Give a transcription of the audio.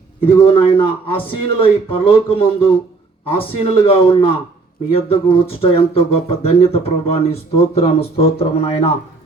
ఇదిగో నాయన, ఆసీనులై పరలోకమందు ఆసీనులుగా ఉన్న మీ యొద్దకు వచ్చుట ఎంతో గొప్ప ధన్యత ప్రభా. నీ స్తోత్రము స్తోత్రము నాయన.